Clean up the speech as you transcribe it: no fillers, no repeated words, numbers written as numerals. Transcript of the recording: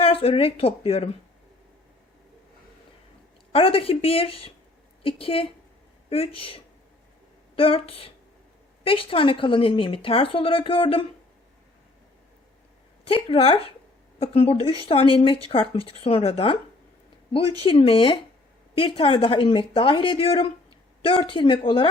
Ters örerek topluyorum. Aradaki 1, 2, 3, 4, 5 tane kalan ilmeğimi ters olarak ördüm. Tekrar bakın burada 3 tane ilmek çıkartmıştık sonradan. Bu 3 ilmeğe bir tane daha ilmek dahil ediyorum. 4 ilmek olarak.